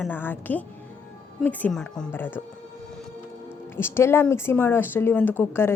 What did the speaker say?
ಹಾಕಿ mixie ಮಾಡ್ಕೊಂಬರೋದು. ಇಷ್ಟೆಲ್ಲ mixie ಮಾಡೋ ಅಷ್ಟರಲ್ಲಿ ಒಂದು ಕುಕ್ಕರಲ್ಲಿ.